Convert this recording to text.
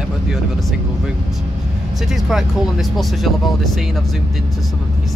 Network, they only run a single route. So it is quite cool on this bus, as you'll have already seen. I've zoomed into some of these.